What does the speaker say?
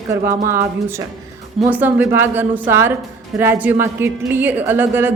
કરવામાં આવ્યું છે. મોસમ વિભાગ અનુસાર રાજ્યમાં કેટલીય અલગ અલગ